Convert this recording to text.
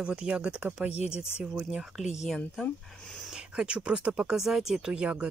Вот ягодка поедет сегодня к клиентам. Хочу просто показать эту ягодку.